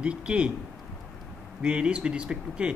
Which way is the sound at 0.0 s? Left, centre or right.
Centre.